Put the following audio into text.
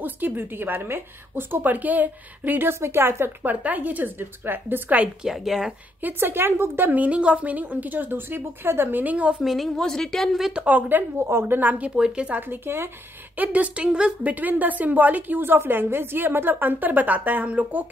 उसकी ब्यूटी के बारे में, उसको पढ़ के रीडर्स पे क्या इफेक्ट पड़ता है, ये चीज डिस्क्राइब किया गया है। His second book the meaning of meaning, उनकी जो दूसरी बुक है the meaning of meaning was written with Ogden, वो ऑगडन नाम के पोइट के साथ लिखे हैं। It distinguish between the symbolic use of language, ये मतलब अंतर बताता है हम लोग को।